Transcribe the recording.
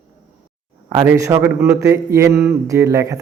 আর এই সকেটগুলোতে এন যে লেখা।